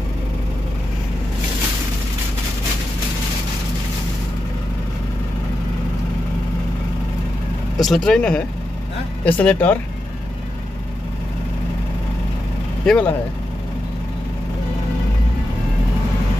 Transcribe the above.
Accelerator ही ना है, accelerator ये वाला है।